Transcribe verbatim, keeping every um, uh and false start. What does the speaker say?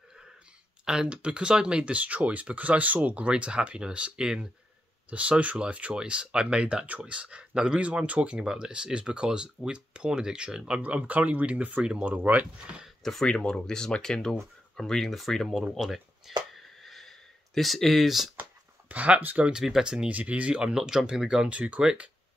And because I'd made this choice, because I saw greater happiness in the social life choice, I made that choice. Now, the reason why I'm talking about this is because with porn addiction, I'm, I'm currently reading The Freedom Model, right? The Freedom Model. This is my Kindle. I'm reading The Freedom Model on it. This is perhaps going to be better than Easy Peasy. I'm not jumping the gun too quick.